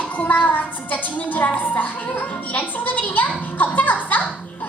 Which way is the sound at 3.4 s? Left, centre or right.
Left.